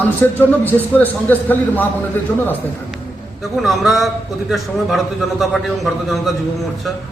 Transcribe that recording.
মানুষের জন্য, বিশেষ করে সন্দেশখালীর মা বোনেদের জন্য রাস্তায় থাকবে। দেখুন, আমরা প্রতিটা সময় ভারতীয় জনতা পার্টি এবং ভারতীয় জনতা যুব মোর্চা।